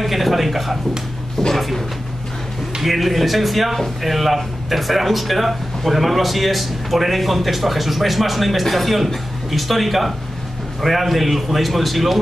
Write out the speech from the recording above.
Que deja de encajar por la figura. Y en esencia, en la tercera búsqueda, por llamarlo así, es poner en contexto a Jesús. Es más una investigación histórica real del judaísmo del siglo I.